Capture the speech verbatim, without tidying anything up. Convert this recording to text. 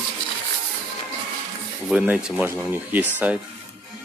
В инете можно, у них есть сайт.